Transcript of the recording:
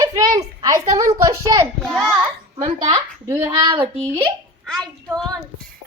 Friends, I someone question. Yes. Mamta, do you have a TV? I don't.